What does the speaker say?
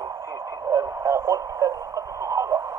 في أنا أقول الكتاب المقدس محرف.